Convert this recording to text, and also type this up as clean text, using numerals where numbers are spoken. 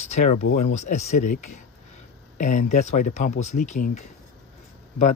Terrible and was acidic, and that's why the pump was leaking. But